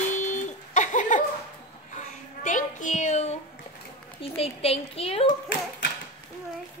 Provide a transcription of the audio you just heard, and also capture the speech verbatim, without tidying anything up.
Thank you. You say thank you?